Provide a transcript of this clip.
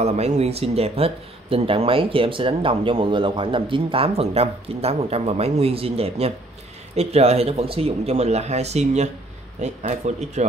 Là máy nguyên zin đẹp hết. Tình trạng máy thì em sẽ đánh đồng cho mọi người là khoảng tầm 98%, 98% và máy nguyên zin đẹp nha. XR thì nó vẫn sử dụng cho mình là hai sim nha. Đấy, iPhone XR.